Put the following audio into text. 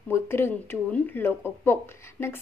មួយគ្រឿងជូនលោកឪពុកនិង។